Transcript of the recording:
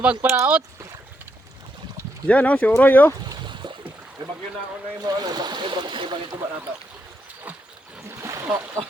Pagpalaot. Yan oh, si Oroy oh. Ibang yun na ako na mo, ano, ibang ito ba nato?